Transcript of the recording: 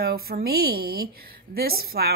So for me, this flower.